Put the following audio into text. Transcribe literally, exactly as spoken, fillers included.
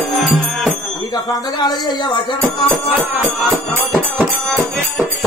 ఇక పండగ అయ్యా.